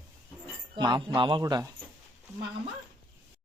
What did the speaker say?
मामा कुठं आहे? मामा.